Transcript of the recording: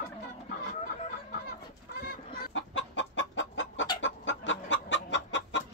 (no speech)